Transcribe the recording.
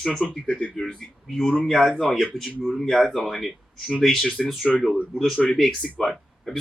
Şuna çok dikkat ediyoruz. Bir yorum geldiği zaman, yapıcı bir yorum geldiği zaman hani şunu değiştirseniz şöyle olur. Burada şöyle bir eksik var. Ya biz